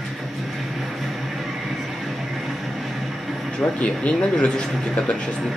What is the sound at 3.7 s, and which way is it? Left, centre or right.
Speech, left.